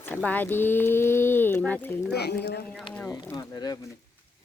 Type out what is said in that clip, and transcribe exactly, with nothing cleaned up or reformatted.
สบายดี มาถึงแล้ว ฮอดเลยเด้อมื้อนี้